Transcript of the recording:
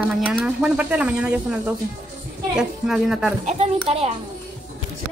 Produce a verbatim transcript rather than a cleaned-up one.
La mañana, bueno, parte de la mañana ya son las doce. Ya es más bien la tarde. Esta es mi tarea.